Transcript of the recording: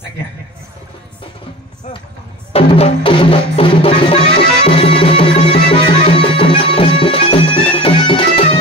ଆଜ୍ଞା।